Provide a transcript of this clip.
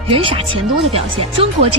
人傻钱多的表现。中国。